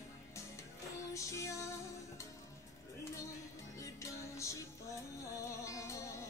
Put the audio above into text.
Tu xia nó ư cho xí bỏ.